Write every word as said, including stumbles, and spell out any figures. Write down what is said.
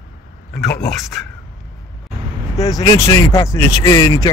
And got lost. There's an interesting passage in